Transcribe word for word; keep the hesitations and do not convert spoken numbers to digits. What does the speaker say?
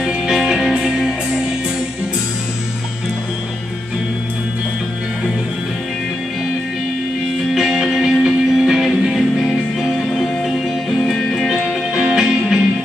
(no speech)